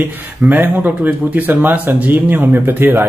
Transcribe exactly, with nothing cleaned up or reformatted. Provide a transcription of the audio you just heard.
मैं हूं डॉक्टर विभूति शर्मा, संजीवनी होम्योपैथी राय।